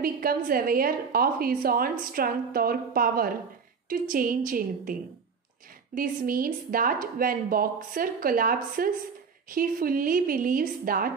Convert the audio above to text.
Becomes aware of his own strength or power to change anything. This means that when boxer collapses, he fully believes that.